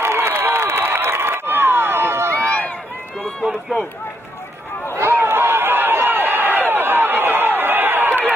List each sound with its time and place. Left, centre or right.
0.0 s crowd: right
2.4 s run: left
4.9 s a sound: right